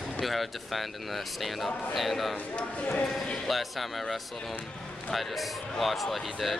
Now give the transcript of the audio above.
Knew how to defend in the stand-up. And last time I wrestled him, I just watched what he did.